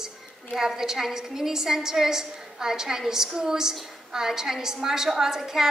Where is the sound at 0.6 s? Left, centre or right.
Centre.